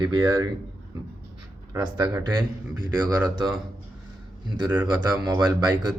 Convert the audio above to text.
লিবিয়ার রাস্তাঘাটে ভিডিও করা তো দূরের কথা, মোবাইল বাইকও।